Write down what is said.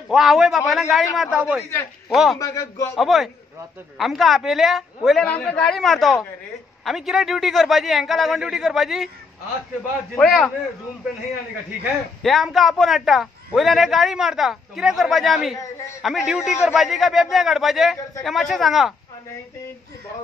हो आवय बापायला गाडी मारता पळय. हो अबय आमकां आपयल्या वयल्यान आमकां गाडी मारता. आमी कितें ड्युटी करपाची? हेंका लागून ड्युटी करपाची? आज के बाद पळया. रूम पे नहीं आने का, ठीक है? हे आमकां आपोवन हाडटा, वयल्यान हे गाडी मारता. कितें करपाचें आमी? आमी ड्युटी करपाची काय बेबदे काडपाचें तें मातशें सांगा.